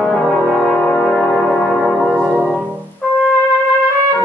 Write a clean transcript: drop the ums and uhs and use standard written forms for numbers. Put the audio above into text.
(no speech)